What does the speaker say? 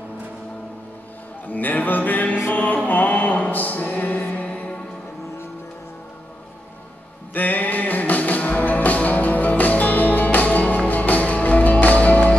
I've never been more homesick than.